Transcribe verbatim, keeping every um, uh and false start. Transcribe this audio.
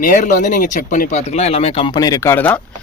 நேரில் வந்து நீங்கள் செக் பண்ணி பார்த்துக்கலாம். எல்லாமே கம்பெனி ரெக்கார்டு தான்.